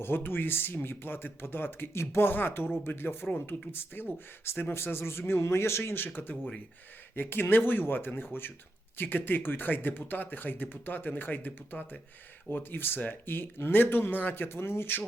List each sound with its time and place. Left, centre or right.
0.0 s speech: left
7.2 s speech: left